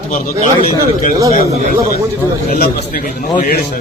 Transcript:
ಎಲ್ಲ ಪ್ರಶ್ನೆಗಳನ್ನು ಹೇಳಿ ಸರ್.